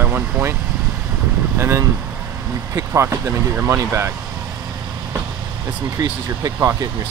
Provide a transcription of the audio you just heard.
By 1 point, and then you pickpocket them and get your money back. This increases your pickpocket and your